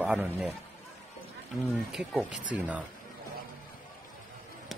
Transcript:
あるんで、うん、結構きついな。